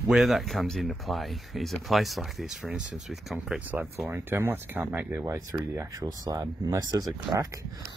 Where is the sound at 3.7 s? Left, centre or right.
Right.